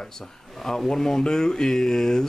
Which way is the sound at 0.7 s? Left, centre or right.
Centre.